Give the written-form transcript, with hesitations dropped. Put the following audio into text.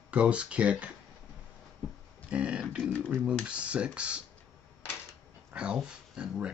Ghost Kick and do remove 6 health and